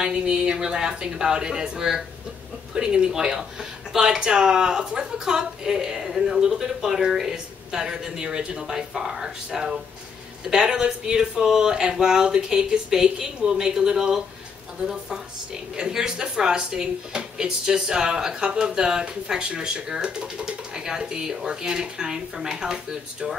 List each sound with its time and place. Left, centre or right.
0.0 s a woman's voice: centre